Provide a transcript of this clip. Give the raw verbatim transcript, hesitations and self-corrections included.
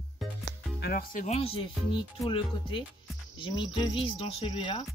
Alors c'est bon, j'ai fini tout le côté. J'ai mis deux vis dans celui-là.